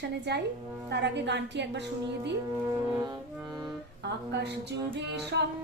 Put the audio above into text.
যাই, তার আগে গানটি একবার শুনিয়ে দিই। আকাশ জুড়ে সব।